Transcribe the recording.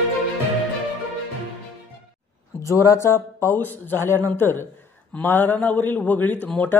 जोराचा पाऊस झाल्यानंतर माळरानावरील वगळीत मोठ्या.